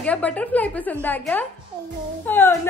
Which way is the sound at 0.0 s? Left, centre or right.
Centre.